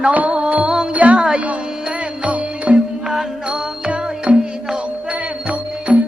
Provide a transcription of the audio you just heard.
น้องใหญ่ น้องแสงน้องนิ่ม น้องใหญ่ น้องแสงน้องนิ่ม